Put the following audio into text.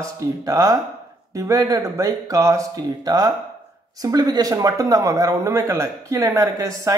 Theta divided by cos theta. Simplification மட்டும்தாம்மா, வேற ஒன்றுமே கல்ல. கீழே என்ன இருக்கு?